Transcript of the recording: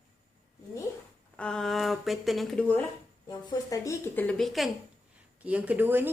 Ini pattern yang kedua lah. Yang first tadi kita lebihkan. Okay, yang kedua ni.